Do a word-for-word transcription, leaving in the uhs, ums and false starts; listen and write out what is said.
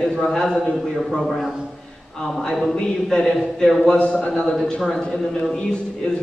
Israel has a nuclear program. Um, I believe that if there was another deterrent in the Middle East, Israel